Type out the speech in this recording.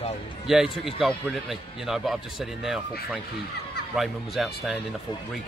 Yeah, he took his goal brilliantly, you know, but I've just said in there, I thought Frankie Raymond was outstanding. I thought Rico